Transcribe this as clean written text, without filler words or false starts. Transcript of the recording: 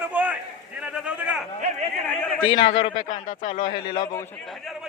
3000 जाऊ दे का? 3000 रुपये कांदा चालू आहे लिलाव, बघू शकता.